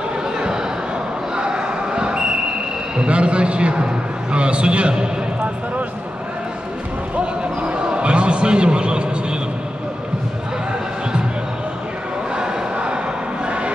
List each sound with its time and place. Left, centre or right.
1.3 s basketball bounce: right
3.0 s a man's voice: right
7.2 s basketball bounce: right
12.4 s vehicle: right